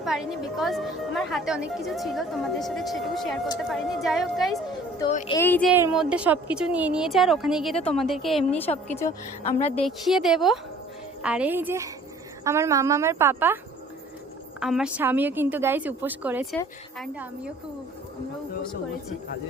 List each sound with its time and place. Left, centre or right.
0.0 s a woman's voice: centre
4.9 s speech: centre
5.4 s a woman's voice: centre
5.7 s a woman's voice: centre
9.4 s speech: left
9.8 s a woman's voice: centre
14.6 s a woman's voice: centre